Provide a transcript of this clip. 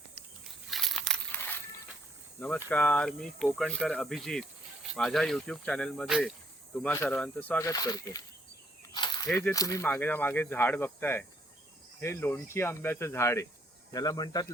नमस्कार, मी कोकणकर अभिजित माझ्या यूट्यूब चॅनलमध्ये तुम्हा सर्वांचं स्वागत करतो. हे जे तुम्ही मागे मागे झाड बघताय, हे लोणची आंब्याचं झाड आहे. याला म्हणतात.